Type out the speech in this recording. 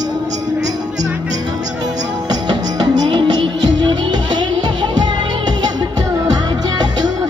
मैंने चुनरी है लहराई, अब तो आजा तू।